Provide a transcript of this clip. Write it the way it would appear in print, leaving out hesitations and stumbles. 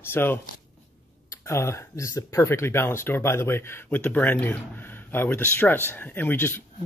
So this is the perfectly balanced door, by the way, with the brand new, with the struts. And we just